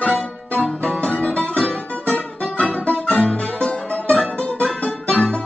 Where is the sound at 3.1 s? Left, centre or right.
Left.